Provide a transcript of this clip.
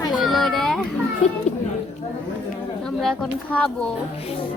হইলো রে, আমরা এখন খাবো।